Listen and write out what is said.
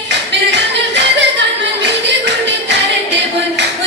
മിരുകങ്ങൾക്കത് കാണാൻ വിധി കൂട്ടി തരട്ടെ പൊൻ.